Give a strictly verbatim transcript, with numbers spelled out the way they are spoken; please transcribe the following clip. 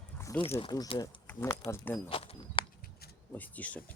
Дуже-дуже неординарно. Ось ті, що.